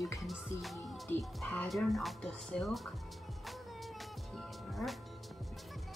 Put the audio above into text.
You can see the pattern of the silk here.